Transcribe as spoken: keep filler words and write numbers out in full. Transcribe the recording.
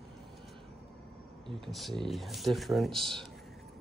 You can see a difference.